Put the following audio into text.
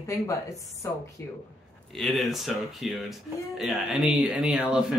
Thing, but it's so cute. It is so cute. Yeah, any elephant.